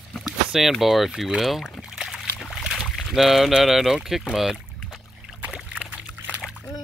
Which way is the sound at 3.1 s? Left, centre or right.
Centre.